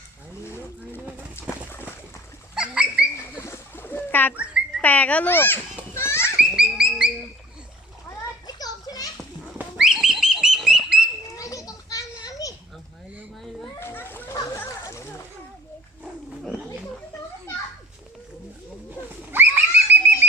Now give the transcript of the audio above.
กัดแตกแล้วลูก ไม่จมใช่ไหม มาอยู่ตรงกลางน้ำดิ เอาไปเร็วไปเร็ว